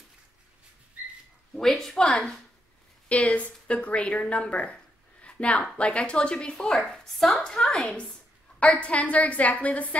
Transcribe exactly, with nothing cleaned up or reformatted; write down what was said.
Which one is the greater number? Now, like I told you before, sometimes our tens are exactly the same.